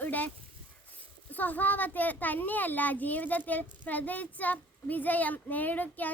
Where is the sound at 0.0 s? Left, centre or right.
Left.